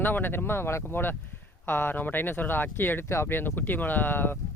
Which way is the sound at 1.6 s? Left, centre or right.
Left.